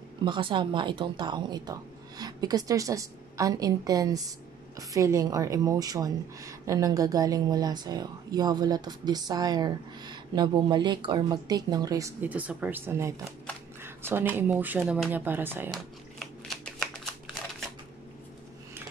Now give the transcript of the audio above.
Makasama itong taong ito. Because there's an intense feeling or emotion na nanggagaling mula sa'yo. You have a lot of desire na bumalik or mag-take ng risk dito sa person na ito. So, ano yung emotion naman niya para sa'yo?